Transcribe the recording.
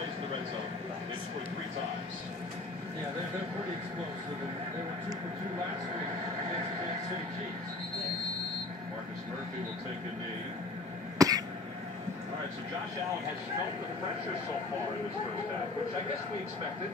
In the red zone. They've scored 3 times. Yeah, they're pretty explosive, and they were 2 for 2 last week against the Kansas City Chiefs. Marcus Murphy will take a knee. All right, so Josh Allen has felt the pressure so far in this first half, which I guess we expected.